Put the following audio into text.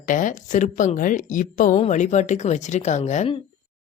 சிற்பங்கள் இப்போவும் வழிபாட்டுக்கு வச்சிருக்காங்க.